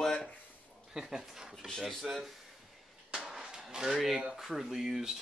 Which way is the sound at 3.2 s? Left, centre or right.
Centre.